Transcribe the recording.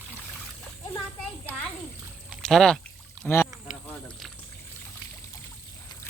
এই মাথায় ডালি। খারা আমি।